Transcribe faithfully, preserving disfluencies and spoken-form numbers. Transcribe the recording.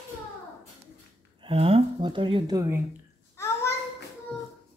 Huh? What are you doing? I want to.